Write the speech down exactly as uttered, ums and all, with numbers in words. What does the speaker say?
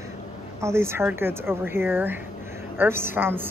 All these hard goods over here. Earth's found